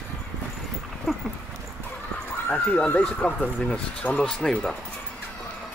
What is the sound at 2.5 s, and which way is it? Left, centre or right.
Speech, left.